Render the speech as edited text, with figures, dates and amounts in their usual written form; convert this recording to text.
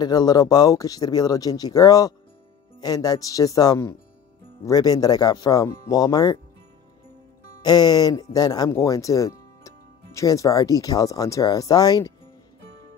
A little bow because she's going to be a little gingy girl. And that's just some ribbon that I got from Walmart. And then I'm going to transfer our decals onto our sign.